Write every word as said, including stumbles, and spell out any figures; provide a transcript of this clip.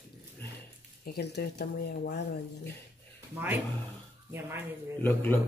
Es que el tuyo está muy aguado, Angela. Mine? Yeah, mine is really Look, look.